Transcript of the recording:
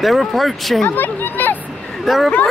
They're approaching. Oh my goodness. They're approaching.